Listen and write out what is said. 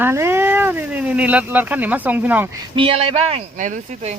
มาแล้วนี่นี่นี่รถคันนี้มาส่งพี่น้อง มีอะไรบ้างไหนดูซิตัวเอง